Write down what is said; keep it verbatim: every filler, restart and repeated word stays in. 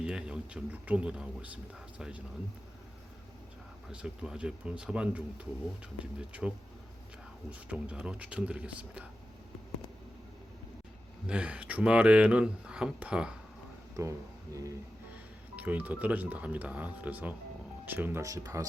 영 점 육 정도 나오고 있습니다. 사이즈는. 자, 발색도 아주 예쁜 서반중투 전진대촉, 자, 우수종자로 추천드리겠습니다. 네, 주말에는 한파 또 이 기온이 더 떨어진다 합니다. 그래서 어, 지역 날씨 봐서.